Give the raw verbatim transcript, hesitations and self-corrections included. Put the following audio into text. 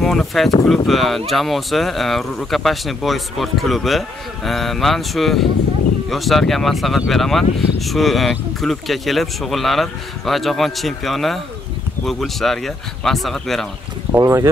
Usmonov Fight Klub jamoasi, рукопашный бой sport klubi. Man shu yoshlarga maslahat beraman, shu klubga kelib shug'ullanib va jahon chempioni bo'lishlariga maslahat beraman. Olim aka.